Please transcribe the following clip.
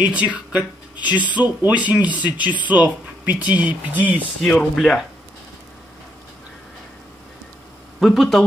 Этих часов 80 часов 50 рубля. Выпытал.